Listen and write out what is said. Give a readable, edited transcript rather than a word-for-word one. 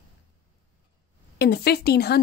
In the 1500s,